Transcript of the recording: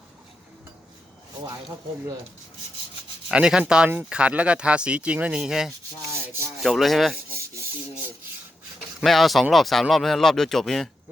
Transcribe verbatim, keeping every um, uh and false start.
ถวายพระพรหมเลย อันนี้ขั้นตอนขัดแล้วก็ทาสีจริงแล้วนี่ใช่ไหม ใช่ใช่ จบเลยใช่ไหม สีจริง ไม่เอาสองรอบสามรอบแล้วรอบเดียวจบใช่ไหม